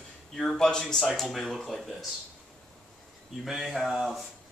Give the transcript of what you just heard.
Your budgeting cycle may look like this. You may have